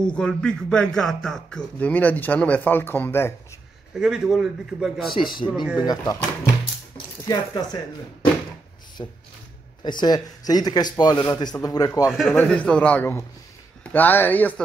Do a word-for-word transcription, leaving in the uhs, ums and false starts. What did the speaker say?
Col Big Bang Attack. duemiladiciannove Falcon Vecchio. Hai capito? Quello è il Big Bang Attack. Sì, sì, Big Bang Attack. Piatta Cell. Sì. E se, se dite che è spoiler, l'ho testato pure qua, perché non ho visto Dragon Ball. Ah, io sto.